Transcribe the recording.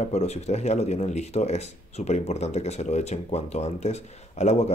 Pero si ustedes ya lo tienen listo, es súper importante que se lo echen cuanto antes al aguacate.